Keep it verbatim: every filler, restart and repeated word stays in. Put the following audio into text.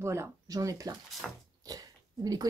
Voilà, j'en ai plein. Les